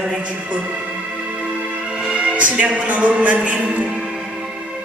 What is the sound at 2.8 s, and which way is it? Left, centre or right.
A man's voice, right.